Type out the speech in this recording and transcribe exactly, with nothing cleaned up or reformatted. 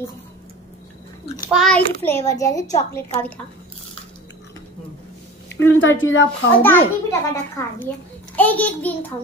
White flavour जैसे chocolate का भी था। इतनी सारी चीजें आप खाओगे? और दादी भी टकाटक खा रही है। एक एक दिन खाऊं।